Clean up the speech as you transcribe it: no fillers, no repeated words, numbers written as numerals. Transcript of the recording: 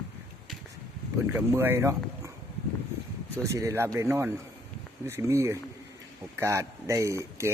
เพิ่นก็เมื่อยเนาะ ส่วนสิได้หลับได้นอน มันสิมีโอกาสได้แจ